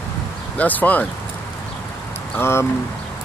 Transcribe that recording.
That's fine. I'm